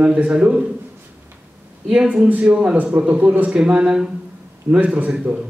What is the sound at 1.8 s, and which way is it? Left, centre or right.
A man's voice, centre.